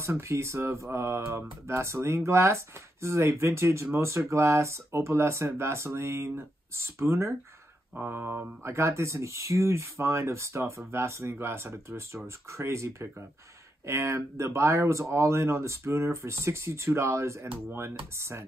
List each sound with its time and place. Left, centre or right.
0.0 s speech: right
8.0 s mantra: right
8.6 s speech: right